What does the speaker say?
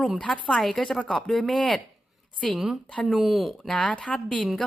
ลุ่มธาตุไฟก็จะประกอบด้วยเมษ สิงห์ธนูนะธาตุดินก็